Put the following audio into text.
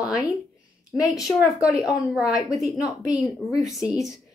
Make sure I've got it on right with it not being rooted.